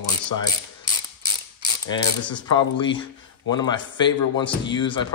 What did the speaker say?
One side. And this is probably one of my favorite ones to use. I